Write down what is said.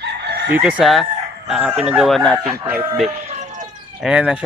Dito sa pinagawa nating flight deck. Ayan na siya.